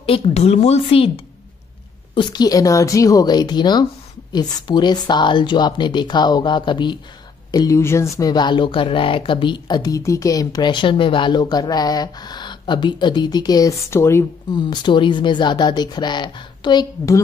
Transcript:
एक ढुलमुल सी उसकी एनर्जी हो गई थी ना इस पूरे साल, जो आपने देखा होगा, कभी इल्यूजन्स में वैलो कर रहा है, कभी अदिति के इम्प्रेशन में वैलो कर रहा है, अभी अदिति के स्टोरीज में ज़्यादा दिख रहा है। तो एक।